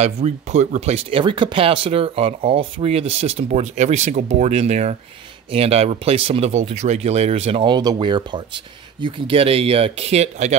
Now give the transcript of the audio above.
I've replaced every capacitor on all three of the system boards, every single board in there, and I replaced some of the voltage regulators and all of the wear parts. You can get a kit. I got